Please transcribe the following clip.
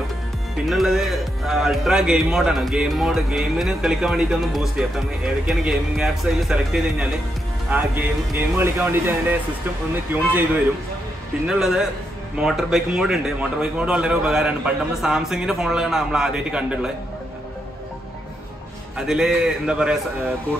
പിന്നുള്ളത് ultra game മോഡാണ്. Game mode ഗെയിമിന് കളിക്കാൻ വേണ്ടിയിട്ട് ഒന്ന് ബൂസ്റ്റ് ചെയ്യും. അപ്പം ഏതൊക്കെയാണ് ഗെയിമിംഗ് ആപ്സ് അതിൽ സെലക്ട് ചെയ്ത് കഴിഞ്ഞാൽ ആ ഗെയിം കളിക്കാൻ വേണ്ടിയിട്ട് അതിന്റെ സിസ്റ്റം ഒന്ന് ട്യൂൺ ചെയ്ത് വരും. പിന്നുള്ളത് motor bike mode ഉണ്ട്. Motor bike mode വളരെ ഉപകാരമാണ്. പണ്ട് നമ്മൾ സാംസങ്ങിന്റെ ഫോണിലാണ് നമ്മൾ ആദ്യമായിട്ട് കണ്ടിട്ടുള്ളത്. അതിൽ എന്താ പറയാ,